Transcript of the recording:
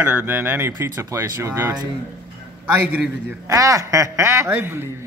Better than any pizza place you'll go to. I agree with you. I believe.